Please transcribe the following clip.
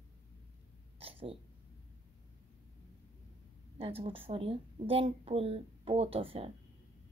3. That's good for you. Then pull both of your.